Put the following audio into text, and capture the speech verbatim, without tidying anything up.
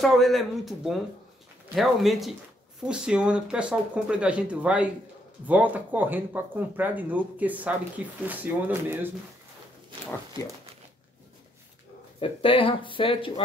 Pessoal, ele é muito bom, realmente funciona. O pessoal compra da gente, vai, volta correndo para comprar de novo, porque sabe que funciona mesmo. Aqui, ó. É terra fértil.